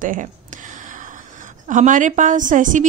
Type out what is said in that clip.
हैं। हमारे पास ऐसी भी।